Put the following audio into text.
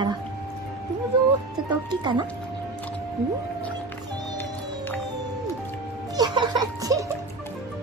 どうぞ。ちょっと大きいかな。うん。